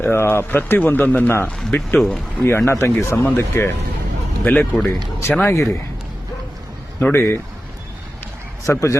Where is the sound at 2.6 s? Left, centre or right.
Left.